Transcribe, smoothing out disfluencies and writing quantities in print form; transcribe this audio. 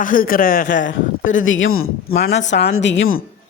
கிரக பிரதியும் மனசாந்தியும்.